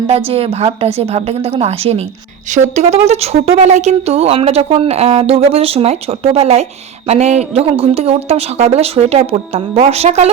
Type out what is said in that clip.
যে ভাবটা, সেই ভাবটা কিন্তু এখন আসেনি। সত্যি কথা বলতে ছোটোবেলায় কিন্তু আমরা যখন দুর্গাপুজোর সময় ছোটোবেলায় মানে যখন ঘুম থেকে উঠতাম সকালবেলা সোয়েটার পরতাম, বর্ষাকালে।